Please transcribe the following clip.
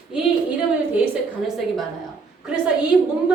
이 이름을 돼 있을 가능성이 많아요. 그래서 이 몸만.